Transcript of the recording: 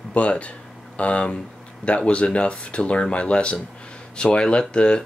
But that was enough to learn my lesson. So I let the